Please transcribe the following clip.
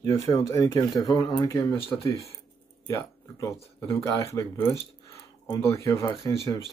Je filmt één keer mijn telefoon, andere keer mijn statief. Ja, dat klopt. Dat doe ik eigenlijk bewust, omdat ik heel vaak geen zin heb.